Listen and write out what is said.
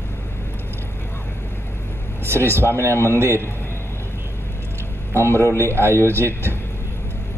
શ્રી સ્વામિનારાયણ મંદિર અમરોલી આયોજિત.